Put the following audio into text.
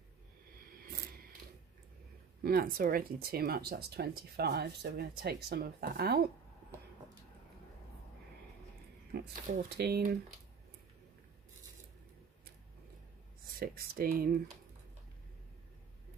And that's already too much, that's 25, so we're going to take some of that out. That's 14, 16,